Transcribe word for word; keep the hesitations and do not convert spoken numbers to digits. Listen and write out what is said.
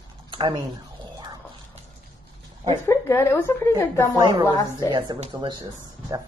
I mean, horrible. It's pretty good. It was a pretty good gum while it The flavor was, lasted. yes, it was delicious. Definitely.